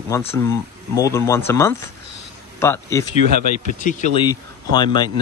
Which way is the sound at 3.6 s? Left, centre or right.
Left.